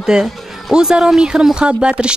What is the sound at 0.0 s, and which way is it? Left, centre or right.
Speech, centre.